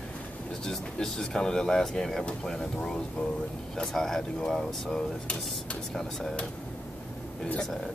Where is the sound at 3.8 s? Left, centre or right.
Centre.